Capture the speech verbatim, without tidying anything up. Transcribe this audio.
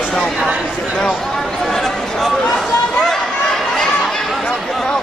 Now, get now. Get now, get now.